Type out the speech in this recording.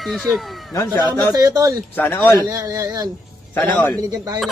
T-shirt. Non, shout out. Salamat sa'yo, tol. Sana all. Yan, yan, yan. Sana all. Binigyan tayo.